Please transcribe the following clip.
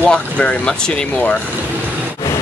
Walk very much anymore.